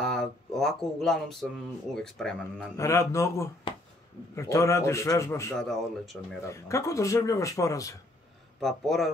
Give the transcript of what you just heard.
A ovako, uglavnom sam uvek spreman. Rad nogu? Jel to radiš, vežbaš? Da, odličan mi je rad nogu. Kako doživljavaš poraze? Pa.